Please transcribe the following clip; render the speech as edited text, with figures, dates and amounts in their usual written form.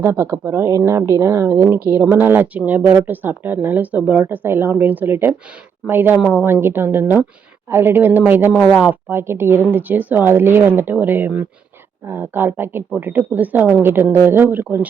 தான் பார்க்க போகிறோம். என்ன அப்படின்னா, நான் வந்து இன்றைக்கி ரொம்ப நாள் ஆச்சுங்க பரோட்டா சாப்பிட்டு, அதனால ஸோ பரோட்டா செய்யலாம் அப்படின்னு சொல்லிட்டு மைதா மாவு வாங்கிட்டு வந்திருந்தோம். ஆல்ரெடி வந்து மைதா மாவு ஆஃப் பாக்கெட் இருந்துச்சு. ஸோ அதுலேயே வந்துட்டு ஒரு கால் பாக்கெட் போட்டுட்டு புதுசாக வாங்கிட்டு வந்ததில் ஒரு கொஞ்சம்.